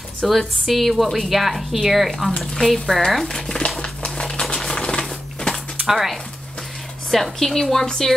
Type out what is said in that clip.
So let's see what we got here on the paper. All right, so Keep Me Warm